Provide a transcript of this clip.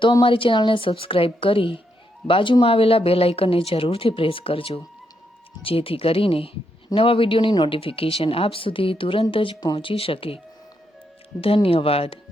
તો અમારી ચેનલને સબસ્ક્રાઈબ કરી બાજુમાં આવેલા બેલ આઇકનને જરૂરથી પ્રેસ કરજો, જેથી કરીને નવા વિડીયોની નોટિફિકેશન આપ સુધી તુરંત જ પહોંચી શકે. ધન્યવાદ.